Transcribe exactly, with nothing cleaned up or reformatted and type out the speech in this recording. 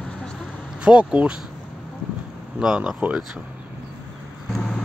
Фокус. Да, находится.